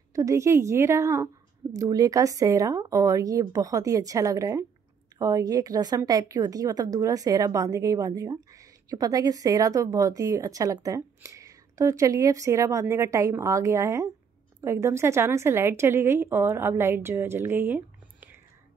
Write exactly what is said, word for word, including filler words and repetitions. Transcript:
तो देखिए ये रहा दूल्हे का सेहरा और ये बहुत ही अच्छा लग रहा है। और ये एक रस्म टाइप की होती है, मतलब दूल्हा सेहरा बांधेगा ही बांधेगा, क्योंकि पता है कि सेहरा तो बहुत ही अच्छा लगता है। तो चलिए अब सेहरा बांधने का टाइम आ गया है। एकदम से अचानक से लाइट चली गई और अब लाइट जो है जल गई है।